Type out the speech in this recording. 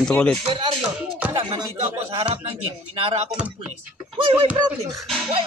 Ito ulit. Where are you? Alam, nandito ako sa harap ng gate. Pinara ako ng pulis. Why problem? Why?